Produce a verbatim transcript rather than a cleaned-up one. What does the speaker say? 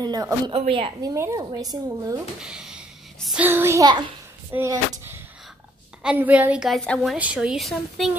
No, um, oh yeah, we made a racing loop. So yeah, and and really guys, I want to show you something.